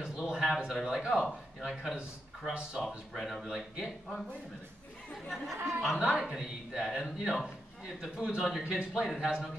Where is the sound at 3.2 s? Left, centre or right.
Centre.